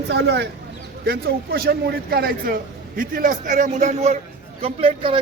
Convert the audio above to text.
चालू आहे, त्यांचं उपोषण मोडीत काढायचं, येथील असणाऱ्या मुलांवर कंप्लेंट करायची.